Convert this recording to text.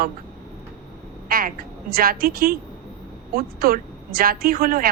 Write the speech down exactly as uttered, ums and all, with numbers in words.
এক, জাতি কি? উত্তর, জাতি হল।